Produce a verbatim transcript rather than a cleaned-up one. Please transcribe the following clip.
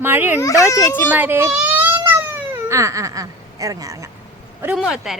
മഴയുണ്ടോ ചേച്ചിമാരെ? ആ ആ ആ ഇറങ്ങാം ഇറങ്ങാം. ഒരു ഉമ്മ കൊടുത്തേരെ.